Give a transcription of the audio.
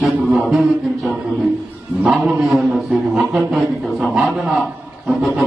ಕ್ಷೇತ್ರದ ಅಭಿವೃದ್ಧಿ ವಿಚಾರದಲ್ಲಿ ನಾವು ನೀವೆಲ್ಲ ಸೇರಿ ಒಗ್ಗಟ್ಟಾಗಿ ಕೆಲಸ ಮಾಡೋಣ ಅಂತ.